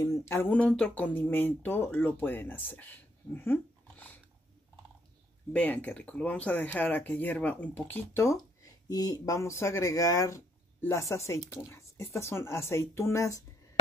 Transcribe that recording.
Algún otro condimento lo pueden hacer. Vean qué rico. Lo vamos a dejar a que hierva un poquito y vamos a agregar las aceitunas. Estas son aceitunas.